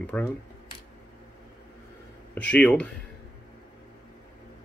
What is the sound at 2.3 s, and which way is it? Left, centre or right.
Speech, centre.